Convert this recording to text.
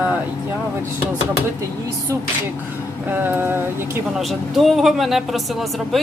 Я вирішила зробити їй супчик, який вона вже довго мене просила зробити.